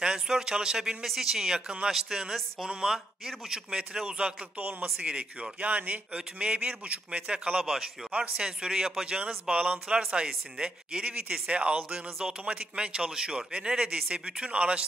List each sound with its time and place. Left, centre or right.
0.0 s a man's voice: centre
8.0 s a man's voice: centre
11.1 s a man's voice: right